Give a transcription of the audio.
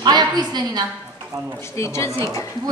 Aia cu slanina. Știi ce zic?